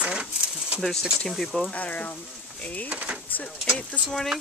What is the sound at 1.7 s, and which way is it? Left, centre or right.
Speech, left.